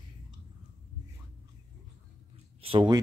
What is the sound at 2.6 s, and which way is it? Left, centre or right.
Speech, right.